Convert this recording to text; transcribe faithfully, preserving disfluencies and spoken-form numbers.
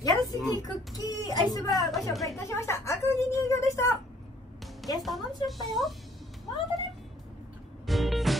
やるすぎクッキーアイスバーご紹介いたしました。赤城乳業でした。ゲストのちだったよ。またね。